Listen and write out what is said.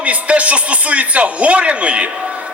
Те, що стосується Горіної,